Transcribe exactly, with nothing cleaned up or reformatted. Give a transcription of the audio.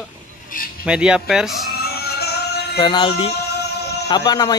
Media pers Renaldi. Apa nama?